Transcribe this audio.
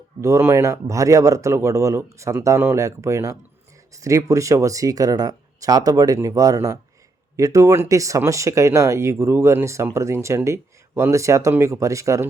దూరమైన భార్యాభర్తల గొడవలు, సంతానం లేకపోయినా, స్త్రీ పురుష వశీకరణ, చాతబడి నివారణ, ఎటువంటి సమస్యకైనా ఈ గురువు గారిని సంప్రదించండి. 100% మీకు పరిష్కారం.